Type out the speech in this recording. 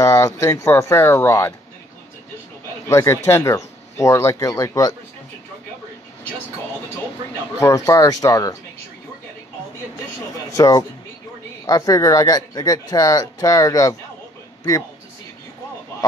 Thing for a ferro rod, like a tender for like what for a fire starter. So I figured I got tired of people.